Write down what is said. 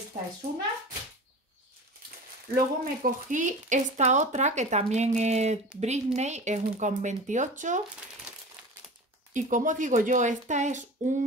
Esta es una. Luego me cogí esta otra que también es Britney, es un con 28. Y como digo yo, esta es un